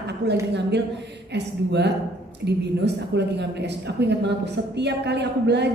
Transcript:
Aku lagi ngambil S2 di BINUS, aku lagi ngambil S2, aku ingat banget tuh setiap kali aku belajar.